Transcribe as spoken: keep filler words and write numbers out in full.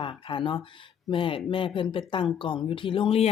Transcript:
ค่ะเนาะแม่แม่เพิ่นไปตั้งกล้องอยู่ที่โรงเรียน